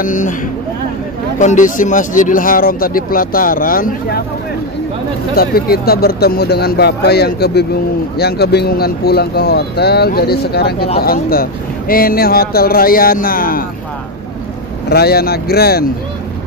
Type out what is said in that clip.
Kondisi Masjidil Haram tadi pelataran, tapi kita bertemu dengan bapak yang kebingungan pulang ke hotel. Jadi sekarang kita antar. Ini Hotel Rayana, Rayana Grand.